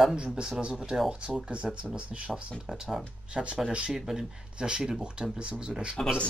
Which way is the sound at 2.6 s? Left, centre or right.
Centre.